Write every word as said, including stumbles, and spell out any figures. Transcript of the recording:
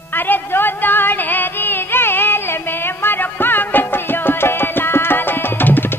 अरे जो दानेरी रेल में मर।